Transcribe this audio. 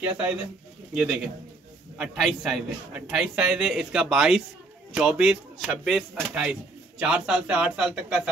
क्या साइज है ये देखें, 28 साइज है, 28 साइज है इसका। 22, 24, 26, 28, 4 साल से 8 साल तक का।